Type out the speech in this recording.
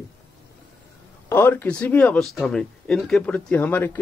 और किसी भी अवस्था में इनके प्रति हमारे।